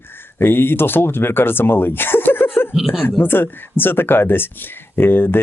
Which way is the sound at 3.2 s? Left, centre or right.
Left.